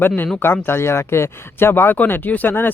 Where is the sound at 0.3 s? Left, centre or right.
Left.